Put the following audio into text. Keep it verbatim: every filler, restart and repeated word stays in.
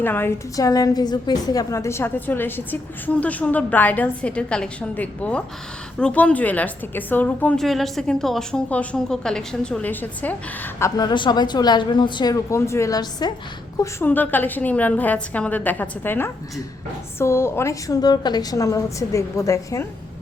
আমার YouTube channel, Facebook page থেকে আপনাদের সাথে চলে এসেছি। খুব সুন্দর সুন্দর ব্রাইডাল সেটের কালেকশন দেখব রূপম জুয়েলার্স থেকে। সো রূপম জুয়েলার্সে কিন্তু অসংখ্য অসংখ্য কালেকশন চলে এসেছে। আপনারা সবাই চলে আসবেন হচ্ছে রূপম জুয়েলার্সে। খুব সুন্দর কালেকশন ইমরান ভাই আজকে আমাদের দেখাচ্ছে, তাই না? জি। সো অনেক সুন্দর কালেকশন আমরা হচ্ছে দেখবো, দেখেন।